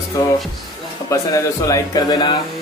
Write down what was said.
दोस्तों पसंद है दोस्तों लाइक कर देना।